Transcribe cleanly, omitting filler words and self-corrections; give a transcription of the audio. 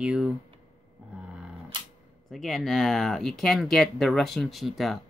So again, you can get the Rushing Cheetah.